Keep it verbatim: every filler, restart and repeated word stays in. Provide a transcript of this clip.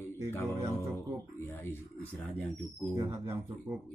Tidur yang cukup. Ya, istirahat yang cukup. Istirahat yang cukup.